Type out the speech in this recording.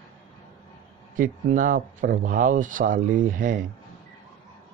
कितना प्रभावशाली है।